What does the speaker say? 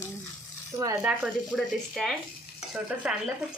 तुम्हाला दाखवते पुढं ते स्टँड. छोटंसं आणलं तर.